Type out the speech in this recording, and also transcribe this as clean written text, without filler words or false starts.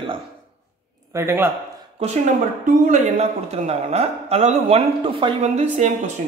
ரைட்டுங்களா? Question number 2ல் என்ன கொடுத்துருந்தாங்கன்னா, அதாவது 1 to 5 வந்து சேம் கொஸ்டின்.